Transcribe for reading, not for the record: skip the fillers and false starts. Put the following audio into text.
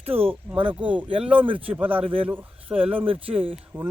మనకు ఎల్లో మిర్చి 16,000. So yellow మిర్చి.